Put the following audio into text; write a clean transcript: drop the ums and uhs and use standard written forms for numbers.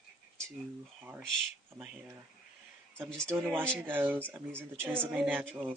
too harsh on my hair. So I'm just doing the wash and goes. I'm using the Tresemme Naturals.